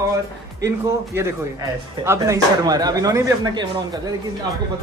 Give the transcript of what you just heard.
और इनको ये देखो, ये अब नहीं शर्मा रहे, अब इन्होंने भी अपना कैमरा ऑन कर दिया, लेकिन आपको पता।